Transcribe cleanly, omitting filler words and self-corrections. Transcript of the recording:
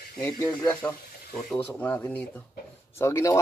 Napier grass, oh. Tutusok natin dito. So, ginawa